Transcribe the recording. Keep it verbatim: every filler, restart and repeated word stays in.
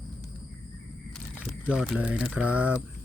สุดยอดเลยนะครับ